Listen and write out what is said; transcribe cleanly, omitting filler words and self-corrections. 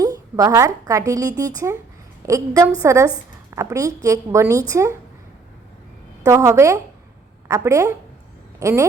બહાર કાઢી લીધી છે. એકદમ સરસ આપણી કેક બની છે. તો હવે આપણે એને